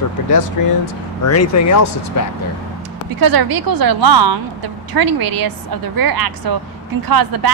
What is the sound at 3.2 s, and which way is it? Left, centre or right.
A woman's voice, right.